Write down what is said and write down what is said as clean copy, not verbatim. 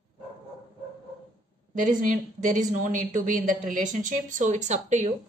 There is no need to be in that relationship. So it's up to you.